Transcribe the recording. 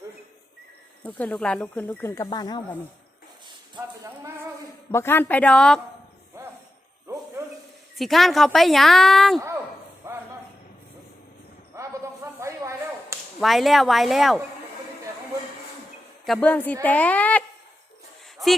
ลุกขึ้นลูกหลานลุกขึ้นลุกขึ้นกลับบ้านเฮาบัดนี้ บ่ข้านไปดอก สิข้านเขาไปหยัง ไหวแล้วไหวแล้ว กระเบื้องสิแตก สิ